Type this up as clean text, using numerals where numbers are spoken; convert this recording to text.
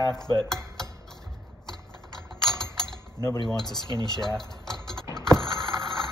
But nobody wants a skinny shaft.